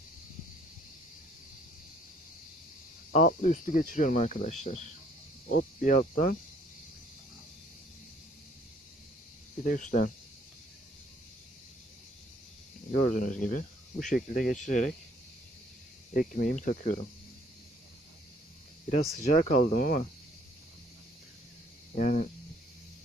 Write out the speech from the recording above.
Altlı üstü geçiriyorum arkadaşlar. Hop, bir alttan bir de üstten. Gördüğünüz gibi bu şekilde geçirerek ekmeğimi takıyorum. Biraz sıcağa kaldım ama yani.